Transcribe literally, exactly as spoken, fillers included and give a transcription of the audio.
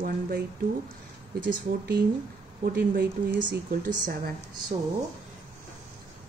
One by two, which is fourteen. fourteen by two is equal to seven. So.